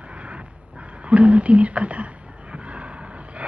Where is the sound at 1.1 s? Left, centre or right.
Right.